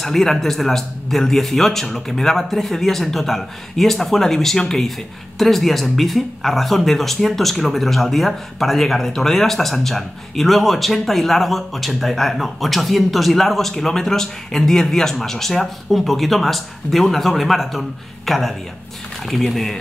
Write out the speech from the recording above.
Salir antes del 18, lo que me daba 13 días en total. Y esta fue la división que hice. 3 días en bici, a razón de 200 kilómetros al día, para llegar de Tordera hasta Sant Joan. Y luego 80 y largo, 800 y largos kilómetros en 10 días más, o sea, un poquito más de una doble maratón cada día. Aquí viene.